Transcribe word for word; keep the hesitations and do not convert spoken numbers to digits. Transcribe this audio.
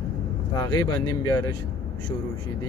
په هغې باندې بیا لږ شروع شي. د.